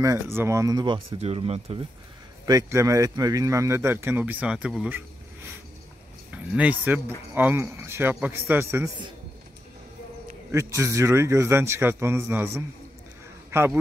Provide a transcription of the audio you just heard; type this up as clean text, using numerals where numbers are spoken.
Zamanını bahsediyorum ben tabi. Bekleme etme bilmem ne derken o bir saati bulur. Neyse, şey yapmak isterseniz 300 euroyu gözden çıkartmanız lazım. Ha bu.